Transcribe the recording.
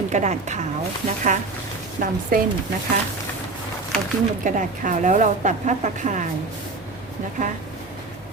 กระดาษขาวนะคะ ตามเส้นนะคะ เรากลิ้งบนกระดาษขาวแล้วเราตัดผ้าตาข่าย นะคะ